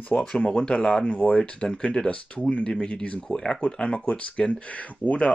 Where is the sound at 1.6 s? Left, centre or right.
Centre.